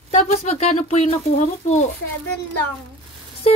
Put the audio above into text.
Tapos magkano po yung nakuha mo po? 7 lang.